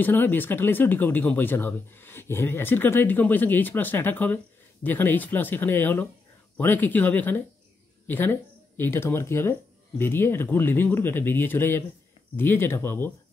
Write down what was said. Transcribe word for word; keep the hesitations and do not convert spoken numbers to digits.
হবে, base ক্যাটালাইসেও decomposition হবে। Acid catalyse decomposition H প্লাসটা অ্যাটাক হবে, যেখানে এইচ প্লাস এখানে এ হলো, পরে কী কী হবে এখানে এখানে এইটা তোমার কী হবে, বেরিয়ে একটা good living group, এটা বেরিয়ে চলে যাবে, দিয়ে যেটা পাবো।